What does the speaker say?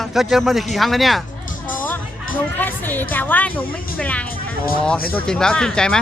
เคยเจอมากี่ครั้งแล้วเนี่ย อ๋อหนูแค่สี่แต่ว่าหนูไม่มีเวลาไงคะ อ๋อ เห็นตัวจริงแล้วชื่นใจไหม?